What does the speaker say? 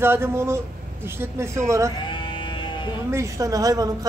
Ademoğlu işletmesi olarak bu 1500 tane hayvanın